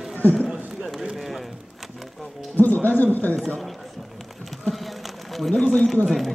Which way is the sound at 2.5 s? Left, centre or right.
Left.